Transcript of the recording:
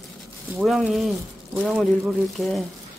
모양을 일부러 이렇게.